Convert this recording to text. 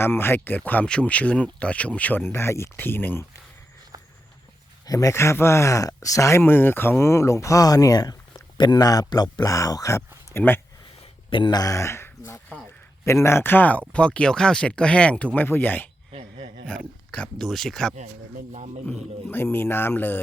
ำให้เกิดความชุ่มชื้นต่อชุมชนได้อีกทีหนึ่ง เห็นไหมครับว่าซ้ายมือของหลวงพ่อเนี่ยเป็นนาเปล่าๆครับ เห็นไหมเป็นนา นาข้าว เป็นนาข้าว พอเกี่ยวข้าวเสร็จก็แห้งถูกไหมผู้ใหญ่ แห้งแห้งแห้ง ครับดูสิครับ แห้งเลยไม่น้ำไม่มีเลย ไม่มีน้ำเลย